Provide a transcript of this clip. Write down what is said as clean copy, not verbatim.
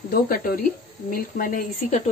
2 कटोरी मिल्क मैंने इसी कटोरी।